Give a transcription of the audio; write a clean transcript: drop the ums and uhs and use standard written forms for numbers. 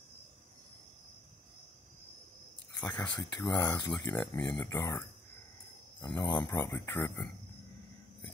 It's like I see two eyes looking at me in the dark. I know I'm probably tripping.